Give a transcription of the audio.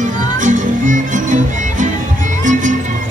(no speech)